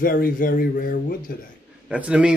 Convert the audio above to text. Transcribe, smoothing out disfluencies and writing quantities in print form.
Very, very rare wood today. That's what I mean.